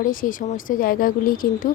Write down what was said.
সেই সমস্ত জায়গাগুলি কিন্তু।